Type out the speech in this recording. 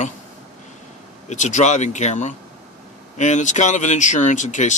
It's a driving camera, and it's kind of an insurance in case